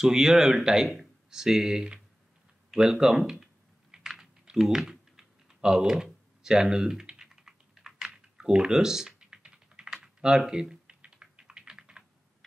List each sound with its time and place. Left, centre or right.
0.0 s speech: centre
3.9 s typing: centre
6.4 s speech: centre
7.2 s typing: centre
10.5 s speech: centre
11.0 s typing: centre